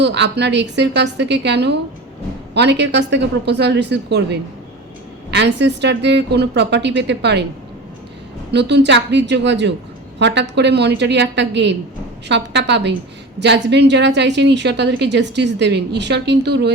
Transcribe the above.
আপনার এক্সের কাছ থেকে কেন, অনেকের কাছ থেকে প্রপোজাল রিসিভ করবেন। অ্যানসেস্টারদের কোনো প্রপার্টি পেতে পারেন। নতুন চাকরির যোগাযোগ, হঠাৎ করে মনিটারি একটা গেন, সবটা পাবেন। জাজমেন্ট যারা চাইছেন, ঈশ্বর তাদেরকে জাস্টিস দেবেন। ঈশ্বর কিন্তু।